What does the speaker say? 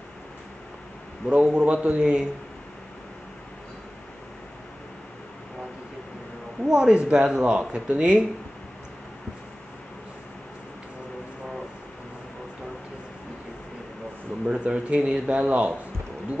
뭐라고 물어봤더니 What is bad luck? What is bad luck? 했더니 The number 13 is bad luck. Number 13 is bad luck. 누가